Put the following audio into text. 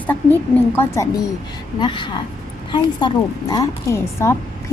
สักนิดนึงก็จะดีนะคะไพ่สรุปนะ Ace of